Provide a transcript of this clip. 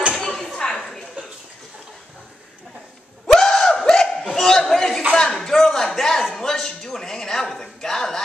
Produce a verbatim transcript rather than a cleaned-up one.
I think it's time for me to leave. Woo! Boy, where did you find a girl like that? And what is she doing hanging out with a guy like